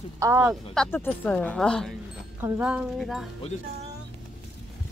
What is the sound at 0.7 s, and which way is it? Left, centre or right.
Speech, centre.